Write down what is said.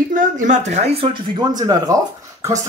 Immer drei solche Figuren sind da drauf. Kostet